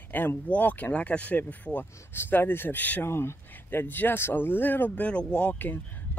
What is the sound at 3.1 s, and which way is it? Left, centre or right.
Speech, left.